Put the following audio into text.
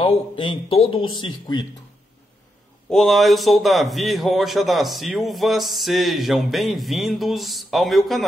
Em todo o circuito. Olá, eu sou Davi Rocha da Silva, sejam bem-vindos ao meu canal.